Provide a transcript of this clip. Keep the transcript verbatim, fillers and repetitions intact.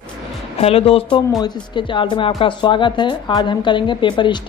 Hello दोस्तों, मोहित sketch art में आपका स्वागत है। आज हम करेंगे पेपर।